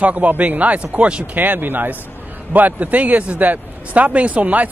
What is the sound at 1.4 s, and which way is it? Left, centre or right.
A man's voice, right.